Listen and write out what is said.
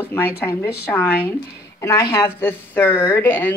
With My Time to Shine, and I have the third and